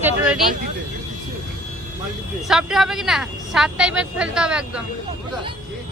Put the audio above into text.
Ready? সবটি হবে কি না? 7 টাইপের ফেলতে হবে একদম।